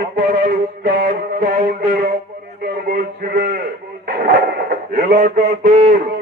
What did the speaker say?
পাড়ার স্টার সাউন্ডের অপারেটর বলছি রে। এলাকা তোর।